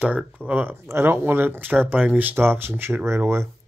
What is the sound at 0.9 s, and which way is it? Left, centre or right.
Speech, right.